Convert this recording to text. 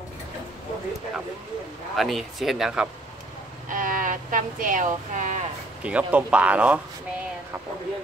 ครับ อันนี้สิเฮ็ดหยังครับ ตำแจ่วค่ะ กินกับต้มปลาเนาะ แม่น ครับผม